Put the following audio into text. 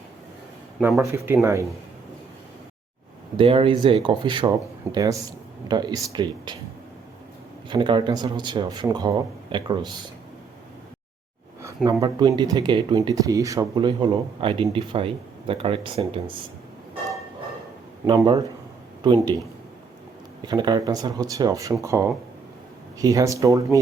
Number 59, there is a coffee shop dash the street. এখানে correct answer হচ্ছে option ঘ, across. Number 20 থেকে 23 সবগুলোই হলো identify the correct sentence. Number 20, এখানে correct answer হচ্ছে option খ, he has told me.